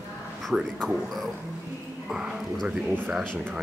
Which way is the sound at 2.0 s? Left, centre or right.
Centre.